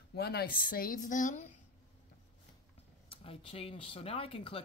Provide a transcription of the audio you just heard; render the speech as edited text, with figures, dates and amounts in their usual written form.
When I save them, I change, so now I can click.